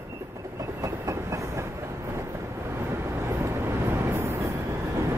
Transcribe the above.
(no speech)